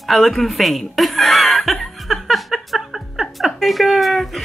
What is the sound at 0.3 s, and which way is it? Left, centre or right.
Speech, centre.